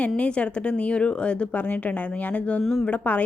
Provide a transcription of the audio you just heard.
എന്നെ ചേർത്തിട്ട് നീ ഒരു ഇത് പറഞ്ഞിട്ടുണ്ടായിരുന്നു, ഞാനിതൊന്നും ഇവിടെ.